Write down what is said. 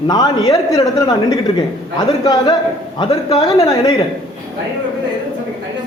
நான் ஏற்கிற இடத்துல நான் நின்றுகிட்டு இருக்கேன். அதற்காக நான் இணைகிறேன். தனிநபர்.